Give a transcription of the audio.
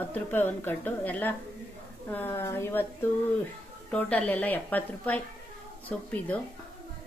10 ರೂಪಾಯಿ ಒಂದು ಕಟ್ಟು ಎಲ್ಲ. ಇವತ್ತು ಟೋಟಲ್ ಎಲ್ಲ 70 ರೂಪಾಯಿ ಸೊಪ್ಪಿದು.